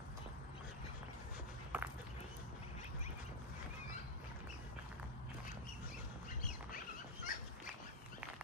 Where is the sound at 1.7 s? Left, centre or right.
Centre.